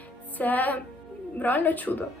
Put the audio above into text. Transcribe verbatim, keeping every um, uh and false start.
Це реально чудо.